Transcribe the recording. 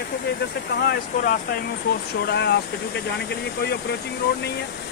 देखो कि इधर से कहाँ इसको रास्ता इन्होंने सोर्स छोड़ा है हॉस्पिटल के जाने के लिए, कोई अप्रोचिंग रोड नहीं है।